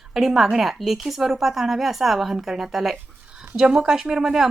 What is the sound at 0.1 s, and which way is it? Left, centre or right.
A woman's voice, centre.